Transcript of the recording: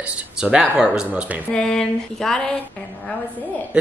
So that part was the most painful. And then he got it, and that was it.